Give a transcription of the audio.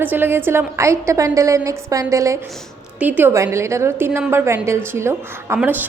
চলে গেছিলাম আরেকটা প্যান্ডেলে, নেক্সট প্যান্ডেলে, তৃতীয় প্যান্ডেল। এটা তো 3 নম্বর প্যান্ডেল ছিল। আমরা।